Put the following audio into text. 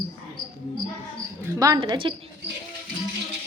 బాగుంటుందా చట్నీ?